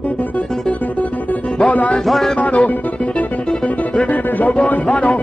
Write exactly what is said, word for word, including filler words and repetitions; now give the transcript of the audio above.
Hold on, time, I know. Baby, so good, I know.